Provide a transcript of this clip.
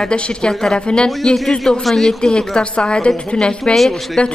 Şirkət tərəfindən 797 hektar sahədə tütün əkməyi və